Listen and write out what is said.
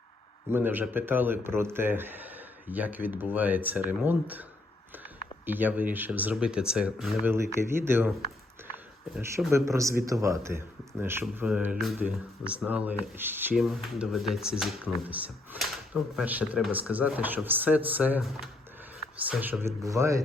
Мене вже питали про те, як відбувається ремонт, і я вирішив зробити це невелике відео, щоб прозвітувати, щоб люди знали, з чим доведеться зіткнутися. Ну, перше, треба сказати, що все, що відбувається,